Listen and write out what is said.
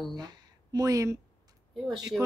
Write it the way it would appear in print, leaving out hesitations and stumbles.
المهم. ايوا شي.